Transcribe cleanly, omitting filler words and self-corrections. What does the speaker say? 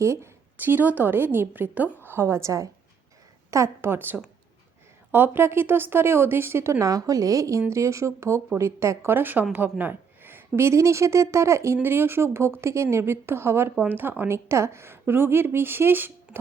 চিরতরে নিবৃত্ত হওয়া যায়। তাৎপর্য: অপ্রাকৃত স্তরে অধিষ্ঠিত না হলে ইন্দ্রিয় সুখ ভোগ পরিত্যাগ করা সম্ভব নয়। বিধিনিষেধের দ্বারা ইন্দ্রিয় সুখ ভোগ থেকে নিবৃত্ত হওয়ার পন্থা অনেকটা রোগীর বিশেষ।